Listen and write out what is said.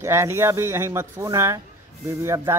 अहलिया भी यहीं मदफून है, बीबी अब्दाली।